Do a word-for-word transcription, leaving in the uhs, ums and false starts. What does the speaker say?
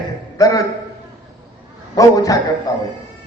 દરરોજ બહુ ઓછા કરતા હોય.